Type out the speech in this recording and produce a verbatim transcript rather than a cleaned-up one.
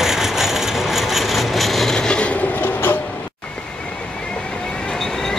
(no speech)